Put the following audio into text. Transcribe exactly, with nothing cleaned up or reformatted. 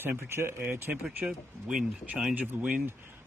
Temperature, air temperature, wind, change of the wind.